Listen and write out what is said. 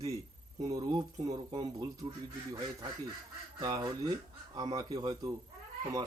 কোনোরূপ কোনো রকম ভুল ত্রুটি যদি হয়ে থাকে, তাহলে আমাকে হয়তো ক্ষমা।